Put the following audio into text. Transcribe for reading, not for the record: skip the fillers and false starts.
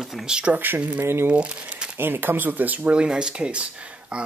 With the instruction manual, and it comes with this really nice case.